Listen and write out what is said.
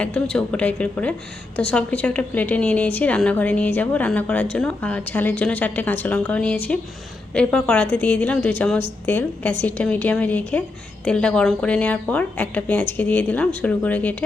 একদম চৌকো টাইপের করে। তো সব কিছু একটা প্লেটে নিয়ে নিয়েছি, রান্নাঘরে নিয়ে যাব রান্না করার জন্য। আর ঝালের জন্য 4টে কাঁচা লঙ্কাও নিয়েছি। এরপর কড়াতে দিয়ে দিলাম 2 চামচ তেল। গ্যাস হিটটা মিডিয়ামে রেখে তেলটা গরম করে নেওয়ার পর একটা পেঁয়াজকে দিয়ে দিলাম সরু করে কেটে।